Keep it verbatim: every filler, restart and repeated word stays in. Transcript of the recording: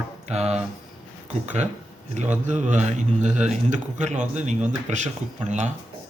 Cooker. இதில் வந்து இந்த இந்த குக்கரில் வந்து நீங்கள் வந்து ப்ரெஷர் குக் பண்ணலாம்.